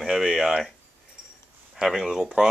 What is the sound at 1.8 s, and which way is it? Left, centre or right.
Speech, centre.